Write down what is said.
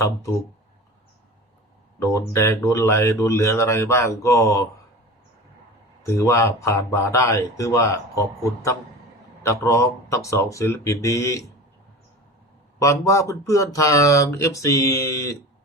ทำถูก โดนแดงโดนไหลโดนเหลืองอะไรบ้างก็ ถือว่าผ่านมาได้ถือว่าขอบคุณทั้ง นักร้องทั้งสองศิลปินนี้ หวังว่าเพื่อนๆทาง FC